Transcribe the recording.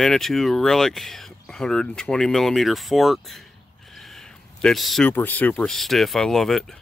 Manitou Relic 120 millimeter fork. That's super, super stiff. I love it.